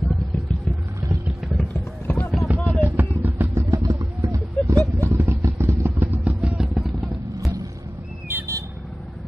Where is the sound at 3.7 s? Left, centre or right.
Right.